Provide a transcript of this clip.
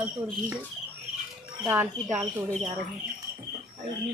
तोड़ दी गई, डाल की डाल तोड़े जा रहे हैं।